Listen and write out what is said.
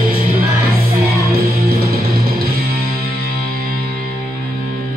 To myself.